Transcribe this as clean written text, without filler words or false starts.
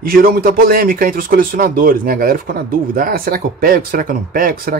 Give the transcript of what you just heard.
E gerou muita polêmica entre os colecionadores, né? A galera ficou na dúvida, ah, será que eu pego? Será que eu não pego? Será